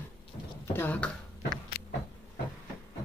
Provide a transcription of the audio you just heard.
Так.